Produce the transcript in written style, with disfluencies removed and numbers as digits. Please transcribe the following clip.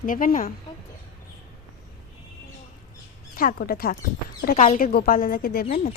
নেবে না? থাক, ওটা থাক, ওটা কালকে গোপাল দাদাকে দেবেন না।